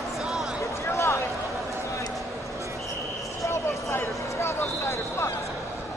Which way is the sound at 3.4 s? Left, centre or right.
Left.